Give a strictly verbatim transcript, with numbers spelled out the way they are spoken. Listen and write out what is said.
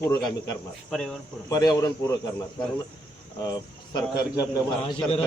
पूरक आम्ही करणार, पर्यावरण पूरक. पर्यावरण पूरक करणार, कारण अ, सरकारच्या आपल्या महाराष्ट्र सरकार.